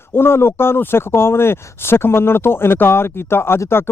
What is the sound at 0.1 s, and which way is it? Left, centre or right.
Speech, left.